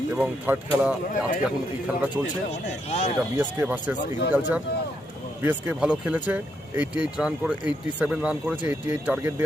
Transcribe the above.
এবং থার্ড খেলা আজকে এখন এই খেলাটা চলছে, এটা BSK versus agriculture. BSK ভালো খেলেছে, 88 রান করে, 87 রান করেছে, 88 টার্গেট।